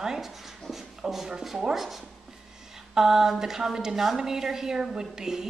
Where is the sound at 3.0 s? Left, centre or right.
Centre.